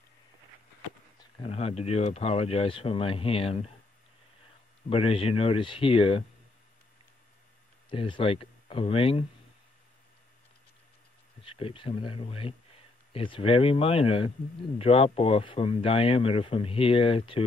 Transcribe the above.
It's kind of hard to do, I apologize for my hand. But as you notice here, there's like a ring. Let's scrape some of that away. It's very minor drop off from diameter from here to